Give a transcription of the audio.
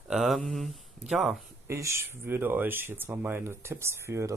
Ja, ich würde euch jetzt mal meine Tipps für das